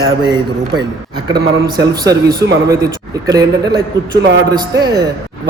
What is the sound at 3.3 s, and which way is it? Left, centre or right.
A man's voice, centre.